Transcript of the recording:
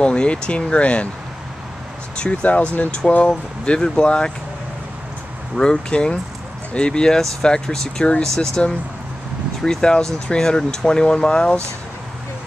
Only 18 grand. It's 2012 Vivid Black Road King, ABS, factory security system, 3,321 miles.